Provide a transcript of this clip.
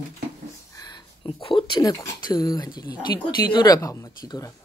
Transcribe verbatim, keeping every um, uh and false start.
코트네, 코트. 완전히. 뒤, 뒤돌아봐, 엄마, 뒤돌아봐.